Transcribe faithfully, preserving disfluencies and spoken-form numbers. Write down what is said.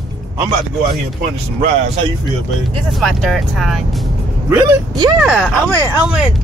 I'm about to go out here and punish some rides. How you feel, babe? This is my third time. Really? Yeah, I went. I went.